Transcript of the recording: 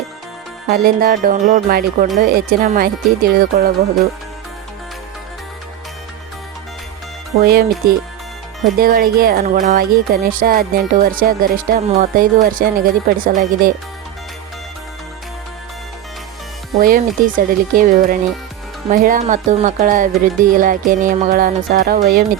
ಅಲ್ಲಿಂದ ಡೌನ್ಲೋಡ್ ಮಾಡಿಕೊಂಡು ಹೆಚ್ಚಿನ ಮಾಹಿತಿ ತಿಳಿದುಕೊಳ್ಳಬಹುದು. ವಯೋಮಿತಿ: ಹುದ್ದೆಗಳಿಗೆ ಅನುಗುಣವಾಗಿ ಕನಿಷ್ಠ 18 ವರ್ಷ, ಗರಿಷ್ಠ 35 ವರ್ಷ ನಿಗದಿಪಡಿಸಲಾಗಿದೆ. ವಯೋಮಿತಿ ಸಡಿಲಿಕೆ ವಿವರಣೆ: ಮಹಿಳಾ ಮತ್ತು ಮಕ್ಕಳ ಅಭಿವೃದ್ಧಿ ಇಲಾಖೆ ನಿಯಮಗಳ ಅನುಸಾರ ವಯೋಮಿತಿ.